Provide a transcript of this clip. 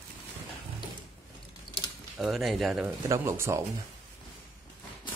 Ở đây là cái đống lộn xộn.